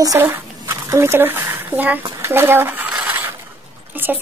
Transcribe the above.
चलो तुम भी चलो यहाँ लग जाओ अच्छे से।